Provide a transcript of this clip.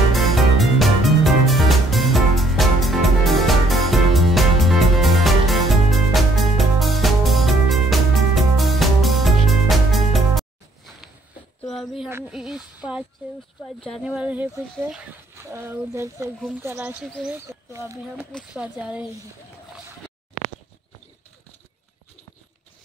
तो अभी हम इस पार से उस पार जाने वाले हैं, फिर से उधर से घूम कर आ चुके हैं। तो अभी हम उस पार जा रहे हैं।